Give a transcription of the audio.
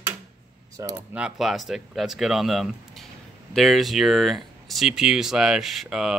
So not plastic. That's good on them. There's your CPU slash